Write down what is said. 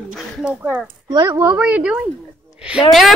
Smoker. What were you doing? They were